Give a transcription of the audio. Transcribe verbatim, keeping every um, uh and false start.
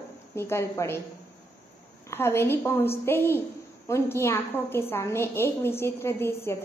निकल पड़े। हवेली पहुंचते ही उनकी आंखों के सामने एक विचित्र दृश्य।